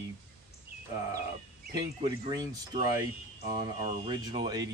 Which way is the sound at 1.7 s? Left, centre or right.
Centre.